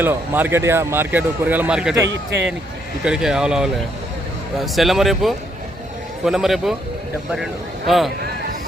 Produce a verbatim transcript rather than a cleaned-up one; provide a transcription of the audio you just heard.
Market market కూరగాయల market. ఇచ్చేయని. ఇక్కడికే. అవును అవునులే. సెల్ నెంబర్ రేపు, ఫోన్ నెంబర్ రేపు. డెబ్బై రెండు. ఆ.